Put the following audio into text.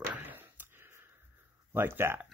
Like that.